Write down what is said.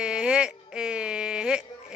He, he.